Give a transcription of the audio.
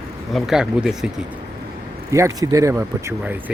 лавках буде сидіти. Як ці дерева почуваються?